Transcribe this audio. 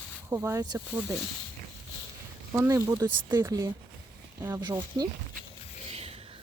Ховаються плоди. Вони будуть стиглі в жовтні.